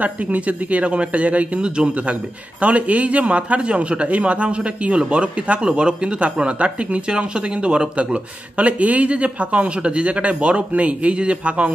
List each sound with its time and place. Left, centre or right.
0.0 s a man's voice: right